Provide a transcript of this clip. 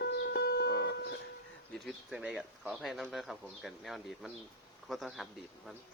ดีดผิดจังใดก็ขออภัยนำด้วยครับผมกันแนวดีดมันโคตรหัดดีดมัน